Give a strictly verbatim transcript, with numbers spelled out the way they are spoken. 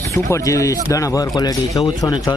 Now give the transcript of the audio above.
Super જેવી દાણા ભર ક્વોલિટી ચૌદસો ને.